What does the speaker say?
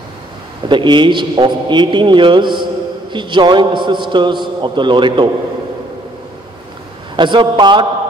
At the age of 18 years, she joined the Sisters of the Loreto. As a part